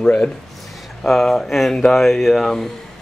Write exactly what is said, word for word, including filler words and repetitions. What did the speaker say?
Red, uh, and I um,